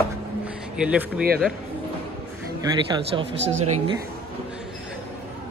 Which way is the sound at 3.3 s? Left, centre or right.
Right.